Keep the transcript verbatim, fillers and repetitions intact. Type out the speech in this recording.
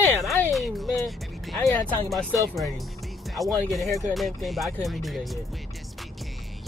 I ain't, man, I ain't had time to get myself ready. I want to get a haircut and everything, but I couldn't even do that yet.